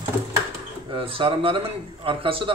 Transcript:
Sarımlarımın arkası da